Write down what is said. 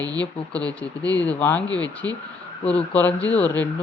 நிறைய பூக்கள் வச்சுருக்குது. இது வாங்கி வச்சு ஒரு குறைஞ்சது ஒரு 2.